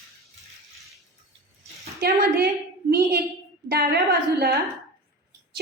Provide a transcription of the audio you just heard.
त्यामध्ये मी एक डाव्या बाजूला.